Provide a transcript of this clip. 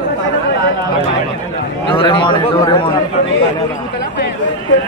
Doraemon आहे, Doraemon.